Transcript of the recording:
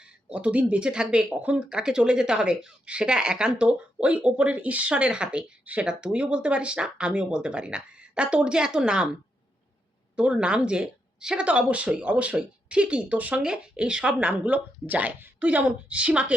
কতদিন বেঁচে থাকবে, কখন কাকে চলে যেতে হবে, সেটা একান্ত ওই ওপরের ঈশ্বরের হাতে। সেটা তুইও বলতে পারিস না, আমিও বলতে পারি না। তা তোর যে এত নাম, তোর নাম যে, সেটা তো অবশ্যই অবশ্যই ঠিকই তোর সঙ্গে এই সব নামগুলো যায়। তুই যেমন সীমাকে।